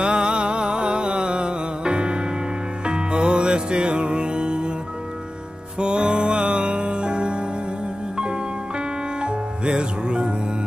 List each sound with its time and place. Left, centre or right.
0.0 s music: right
5.8 s music: right
9.2 s music: right